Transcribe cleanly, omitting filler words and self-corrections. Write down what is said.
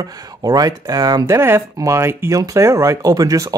All right, then I have my Eon player, right, open just